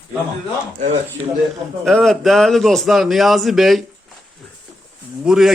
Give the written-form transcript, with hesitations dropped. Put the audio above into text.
Tamam. Evet şimdi Evet değerli dostlar, Niyazi Bey buraya